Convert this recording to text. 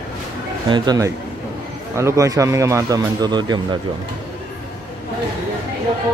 真係，啊，如果下面个嘛专门多多点唔到装。